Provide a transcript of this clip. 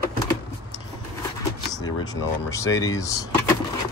It's the original Mercedes.